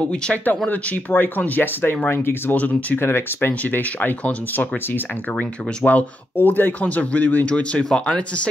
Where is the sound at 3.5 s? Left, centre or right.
Left.